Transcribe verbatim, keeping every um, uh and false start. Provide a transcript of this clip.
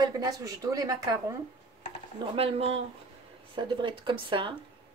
البنات وجدوا les macarons. Normalement, ça devrait être comme ça.